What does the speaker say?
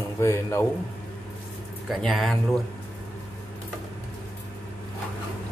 Về nấu cả nhà ăn luôn.